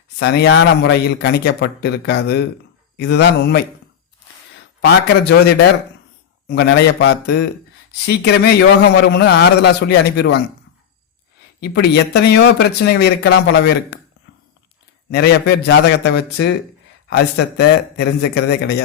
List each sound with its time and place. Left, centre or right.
0.2 s a man's voice: left
6.5 s a man's voice: left
11.6 s a man's voice: left
15.1 s a man's voice: left